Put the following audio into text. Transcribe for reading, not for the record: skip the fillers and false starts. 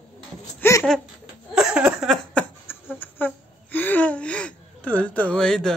दोस्तों वही।